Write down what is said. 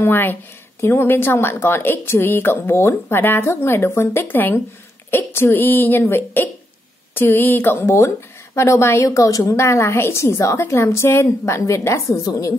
Ngoài thì lúc bên trong bạn còn x trừ y cộng 4 và đa thức này được phân tích thành x trừ y nhân với x trừ y cộng 4. Và đầu bài yêu cầu chúng ta là hãy chỉ rõ cách làm trên. Bạn Việt đã sử dụng những